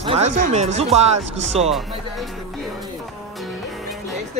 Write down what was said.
Mais ou menos, o básico só. Mas é esse aqui, olha esse. É esse.